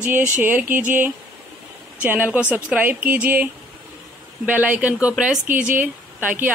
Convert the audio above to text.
कीजिए, शेयर कीजिए, चैनल को सब्सक्राइब कीजिए, बेल आइकन को प्रेस कीजिए ताकि।